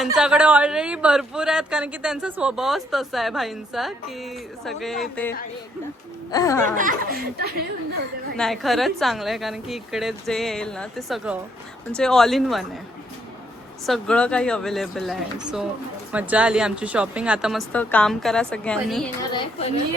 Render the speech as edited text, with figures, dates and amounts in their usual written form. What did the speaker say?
त्यांच्याकडे ऑलरेडी भरपूर आहेत, कारण की त्यांचा स्वभावच तसा आहे भाईंचा की सगळे ते. नाही, खरंच चांगलं आहे, कारण की इकडे जे येईल ना ते सगळं म्हणजे all in one आहे, सगळं काही अवेलेबल आहे. सो मजा आली आमची शॉपिंग. आता मस्त काम करा सगळ्यांनी.